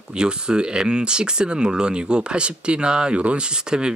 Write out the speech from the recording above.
이오스 M6는 물론이고 80D나 이런 시스템에